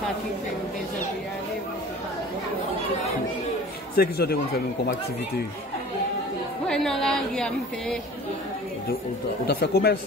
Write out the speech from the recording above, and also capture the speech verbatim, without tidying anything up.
Sa ki fè yo bezwen pou y ale, yo poko ka. Se ki sa w te konn fè menm kòm aktivite? Mwen nan lari a m te. Ou ta fè komès?